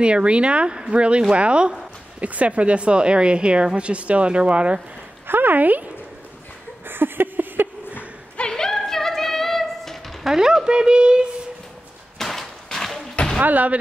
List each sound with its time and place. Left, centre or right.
0.0 s a woman's voice: right
5.2 s speech: right
6.9 s a sound: right
8.4 s music: centre
10.3 s a woman's voice: centre
12.2 s a sound: centre
13.4 s speech: right